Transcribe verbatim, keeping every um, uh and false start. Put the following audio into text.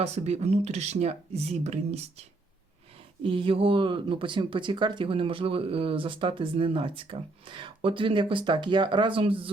Собі внутрішня зібраність. І його, ну, по цій, по цій карті його неможливо е, застати зненацька. От він якось так. Я разом з